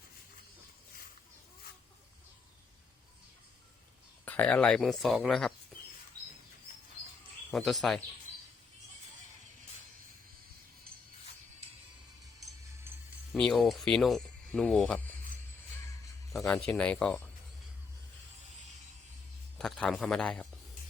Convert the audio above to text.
ขายอะไหล่มือสองนะครับ มอเตอร์ไซค์ มีโอฟีโนนูโวครับ ต้องการชิ้นไหนก็ ทักถามเข้ามาได้ครับ